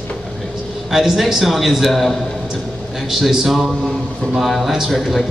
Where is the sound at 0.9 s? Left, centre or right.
Centre.